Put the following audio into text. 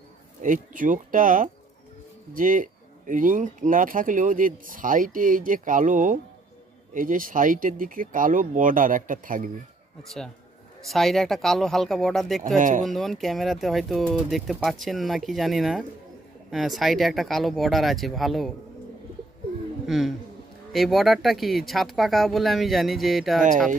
এই চোখটা যে রিং না থাকলেও যে সাইডে এই যে কালো, এই যে সাইডের দিকে কালো বর্ডার একটা থাকবে। আচ্ছা, সাইডে একটা কালো হালকা বর্ডার দেখতে পাচ্ছি বন্ধুগণ, ক্যামেরাতে হয়তো দেখতে পাচ্ছেন না কি জানি না। সাইডে একটা কালো বর্ডার আছে, ভালো। এই বর্ডারটা কি ছাদ পাকা বলে আমি জানি যে এটা ছাদ।